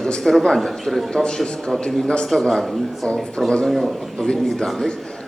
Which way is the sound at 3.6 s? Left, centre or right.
Centre.